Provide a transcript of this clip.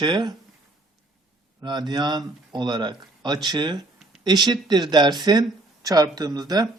Radyan olarak açı eşittir dersin çarptığımızda.